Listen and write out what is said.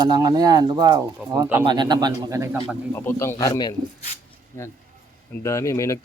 Ng ano yan, Lubao. Oh, tamban, yan, tamban, maganda yung tamban. Papuntang Carmen. Yan. Ang dami, may nag